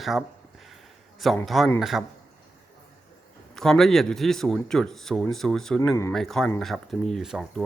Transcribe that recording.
ครับ 2 ท่อนนะครับ ความละเอียดอยู่ที่ 0.0001 ไมครอนนะครับ จะมีอยู่ 2 ตัว